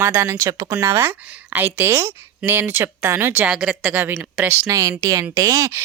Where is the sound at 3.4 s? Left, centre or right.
Centre.